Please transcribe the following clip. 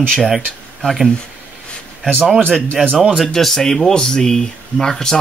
Unchecked. I can, as long as it disables the Microsoft.